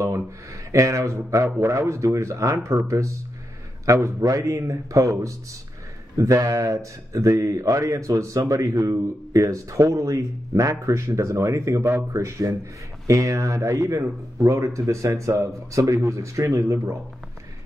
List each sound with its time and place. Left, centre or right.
0.7 s speech: right
3.8 s a man's voice: right